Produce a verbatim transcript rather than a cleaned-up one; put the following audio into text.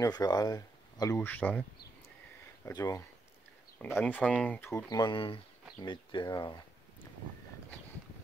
Für Al Alustahl. Also, und anfangen tut man mit der